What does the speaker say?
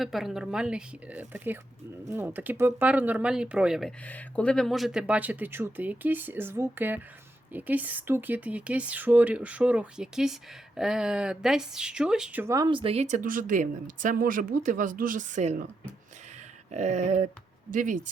Паранормальних таких, ну, такі паранормальні прояви, коли ви можете бачити, чути якісь звуки, якийсь стукіт, якийсь шорох, якийсь десь щось, що вам здається дуже дивним. Це може бути у вас дуже сильно. Дивіться.